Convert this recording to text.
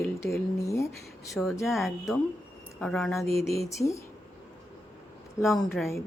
টেল নিয়ে সোজা একদম রওনা দিয়ে দিয়েছি লং ড্রাইভ।